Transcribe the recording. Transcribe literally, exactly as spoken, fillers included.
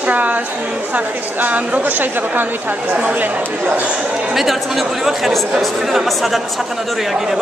რა სახის, ან როგორ შეიძლება განვითარდეს მოვლენები? მე დარწმუნებული ვარ, ხელისუფლების მხრიდან ამას სათანადო რეაგირება.